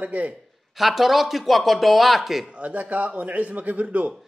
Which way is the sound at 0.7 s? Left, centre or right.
Centre.